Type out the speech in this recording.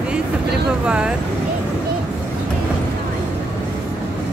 Видите, прибывают.